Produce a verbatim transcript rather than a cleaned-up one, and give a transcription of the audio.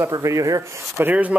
Separate video here, but here's my